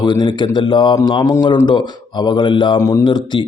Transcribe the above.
നിനക്ക് എന്തെല്ലാം നാമങ്ങളുണ്ടോ അവകളെല്ലാം മുൻനിർത്തി.